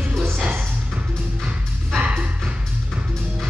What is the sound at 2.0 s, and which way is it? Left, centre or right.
Music, right.